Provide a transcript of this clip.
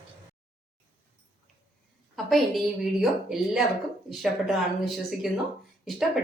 അപ്പം എന്റെ ഈ വീഡിയോ എല്ലാവർക്കും ഇഷ്ടപ്പെട്ടു കാണുമെന്ന് വിശ്വസിക്കുന്നു. ഇഷ്ടപ്പെട്ട.